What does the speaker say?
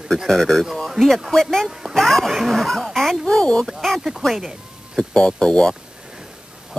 For Senators. The equipment and rules antiquated. 6 balls for a walk.